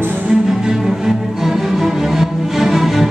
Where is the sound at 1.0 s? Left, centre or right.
Centre.